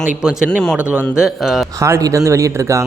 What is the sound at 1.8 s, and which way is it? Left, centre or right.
Speech, right.